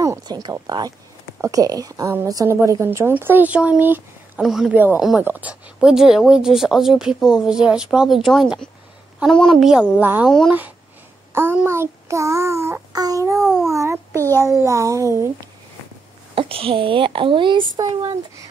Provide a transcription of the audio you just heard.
Don't think I'll die. Okay, is anybody gonna join? Please join me. I don't want to be alone. Oh my god. Wait, there's other people over there. I should probably join them. I don't want to be alone. Oh my god, I don't want to be alone. Okay, at least I went.